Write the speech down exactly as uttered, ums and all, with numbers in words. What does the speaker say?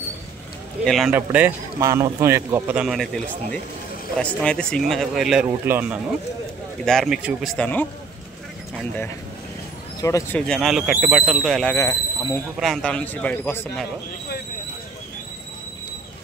ఇలాంటప్పుడే మానవత్వం యొక్క గొప్పతనం అనేది తెలుస్తుంది. ప్రస్తుతం అయితే సింగ్నగర్ వెళ్ళే రూట్లో ఉన్నాను. ఈ దారి మీకు చూపిస్తాను. అండ్ చూడొచ్చు జనాలు కట్టుబట్టలతో ఎలాగా ఆ ముంపు ప్రాంతాల నుంచి బయటకు వస్తున్నారు.